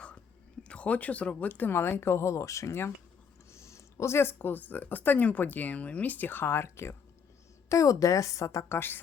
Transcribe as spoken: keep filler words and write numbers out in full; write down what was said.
Хочу зробити маленьке оголошення. У зв'язку з останніми подіями в місті Харків, та й Одеса така ж.